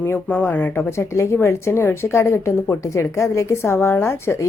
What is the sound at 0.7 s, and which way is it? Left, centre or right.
A woman's voice, left.